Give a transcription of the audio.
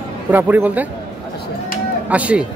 পুরাপুরি বলতে 80।